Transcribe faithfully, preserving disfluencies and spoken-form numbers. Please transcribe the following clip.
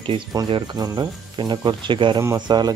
Teaspoon ചേർക്കുന്നുണ്ട്. പിന്നെ കുറച്ച് ഗരം മസാല.